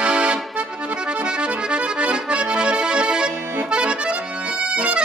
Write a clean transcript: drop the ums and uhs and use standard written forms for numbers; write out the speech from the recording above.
(no speech)